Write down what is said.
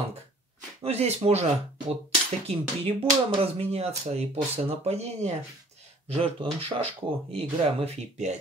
Ну, здесь можно вот таким перебоем разменяться, и после нападения жертвуем шашку и играем fe5.